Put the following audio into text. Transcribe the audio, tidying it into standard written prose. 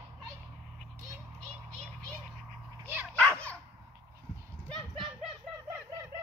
Inn, inn, inn, inn. Ned, ned, ned. Frem, frem, frem, frem, frem, frem.